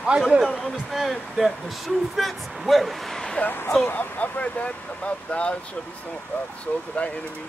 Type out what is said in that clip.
So you got to understand that the shoe fits, wear it. Yeah, I've read that about thou shall be so to thy enemy.